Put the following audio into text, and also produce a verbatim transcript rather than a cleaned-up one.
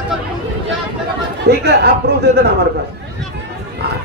ठीक है, आप प्रूफ दे देना हमारे पास।